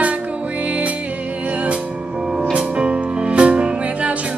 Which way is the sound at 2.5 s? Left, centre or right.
Right.